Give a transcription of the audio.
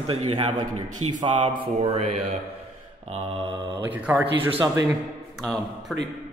Something you'd have like in your key fob for a like your car keys or something. Pretty.